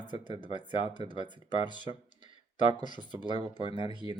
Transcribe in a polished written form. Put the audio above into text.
20, 21. Також особливо по енергії.